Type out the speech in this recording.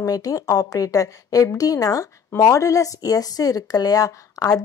Operator. எப்படின்னா modulus S இருக்கு இல்லையா, அது.